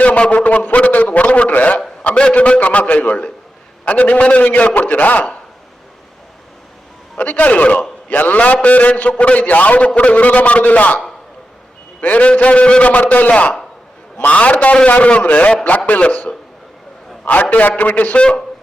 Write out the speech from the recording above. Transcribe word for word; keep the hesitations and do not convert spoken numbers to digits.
ಮಾಡ್ಬಿಟ್ಟು ಒಂದು ಫೋಟೋ ತೆಗೆದು ಹೊಡೆದ್ಬಿಟ್ರೆ ಆ ಮೇಷ್ಟ್ರ ಮೇಲೆ ಕ್ರಮ ಕೈಗೊಳ್ಳಿ. ಹಂಗೆ ನಿಮ್ಮ ಮನೇಲಿ ಹಿಂಗೆ ಹೇಳ್ಕೊಡ್ತೀರಾ? ಅಧಿಕಾರಿಗಳು ಎಲ್ಲಾ ಪೇರೆಂಟ್ಸು ಕೂಡ ಇದು ಯಾವುದು ಕೂಡ ವಿರೋಧ ಮಾಡೋದಿಲ್ಲ. ಪೇರೆಂಟ್ಸ್ ಯಾರು ವಿರೋಧ ಮಾಡ್ತಾ ಇಲ್ಲ. ಮಾಡ್ತಾ ಇರೋದು ಯಾರು ಅಂದ್ರೆ black mailers, R T activities.